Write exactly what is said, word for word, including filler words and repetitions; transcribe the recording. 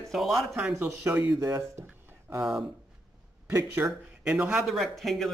So a lot of times they'll show you this um, picture, and they'll have the rectangular